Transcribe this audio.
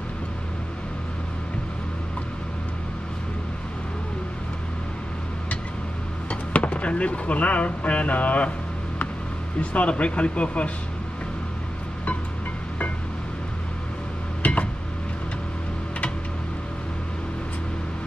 Just leave it for now and install the brake caliper first.